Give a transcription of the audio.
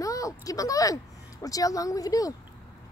No, keep on going. Let's see how long we can do.